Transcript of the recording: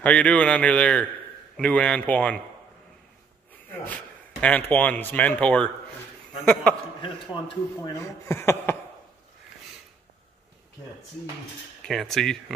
How you doing under there, new Antoine? Yeah. Antoine's mentor. Antoine 2.0. Can't see. Can't see?